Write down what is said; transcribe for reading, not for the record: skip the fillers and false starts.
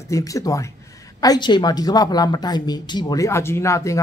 အသင်းဖြစ်သွားတယ်။အဲ့ဒီအချိန်မှာဒီကမ္ဘာဖလားမတိုင်မီအထိပေါ့လေအာဂျင်တီးနားအသင်းက